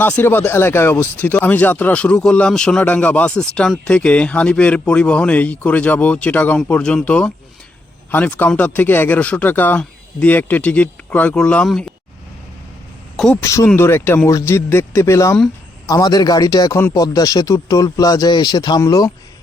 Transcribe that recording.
নাসিরাবাদ এলাকায় অবস্থিত। আমি যাত্রা শুরু করলাম সোনাডাঙ্গা বাস স্ট্যান্ড থেকে। হানিফের পরিবহনেই করে যাব চিটাগং পর্যন্ত। হানিফ কাউন্টার থেকে 1100 টাকা দিয়ে একটা টিকিট ক্রয় করলাম। খুব সুন্দর একটা মসজিদ দেখতে পেলাম। আমাদের গাড়িটা এখন পদ্মা সেতুর টোল প্লাজায় এসে থামলো।